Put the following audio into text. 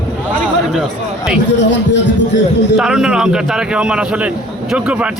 তারুণ্যের অহংকার তারেক রহমান আসলে যোগ্য প্রার্থী।